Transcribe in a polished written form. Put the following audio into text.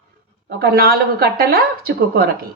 ఒక 4 కట్టల చుక్కుకూరకి.